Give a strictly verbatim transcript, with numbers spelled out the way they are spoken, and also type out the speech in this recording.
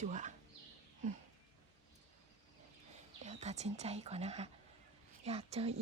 จัว อืม เดี๋ยวตัดสินใจก่อนนะคะ อยากเจอ